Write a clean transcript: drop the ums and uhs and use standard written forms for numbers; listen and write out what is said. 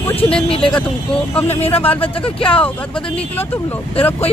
कुछ नहीं मिलेगा तुमको। हमने मेरा बाल बच्चा का क्या होगा? तो बोले निकलो तुम लोग, तेरा कोई।